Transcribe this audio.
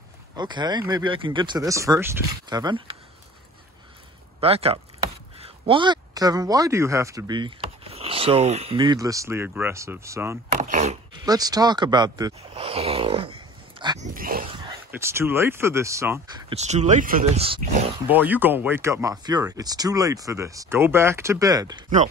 Okay, maybe I can get to this first. Kevin? Back up. Why? Kevin, why do you have to be so needlessly aggressive, son? Let's talk about this. It's too late for this, son. It's too late for this. Boy, you gonna wake up my fury. It's too late for this. Go back to bed. No.